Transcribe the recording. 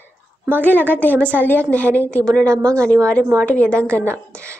මගේ ළඟත් එහෙම සල්ලියක් නැහැනේ. තිබුණා නම් මං අනිවාර්යෙන්ම ඔයාට වියදම් කරනවා.